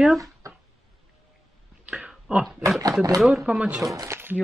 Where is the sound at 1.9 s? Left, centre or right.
Centre.